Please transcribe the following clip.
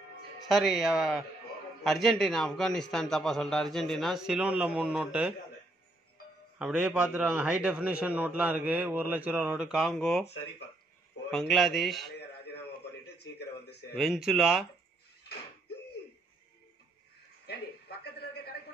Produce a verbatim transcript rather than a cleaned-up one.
Sorry, Argentina, Afghanistan தப்பாக சொல்லிட்டேன், Argentina. சிலோனில் மூணு நோட்டு. அப்படியே பார்த்துருவாங்க. ஹை டெஃபினேஷன் நோட்லாம் இருக்குது. ஒரு லட்ச ரூபா நோட்டு. Congo, Bangladesh, Venezuela.